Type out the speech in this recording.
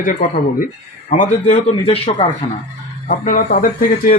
কথা বলি, আমাদের যেহেতু নিজস্ব কারখানা, আপনারা তাদের থেকে চেয়ে।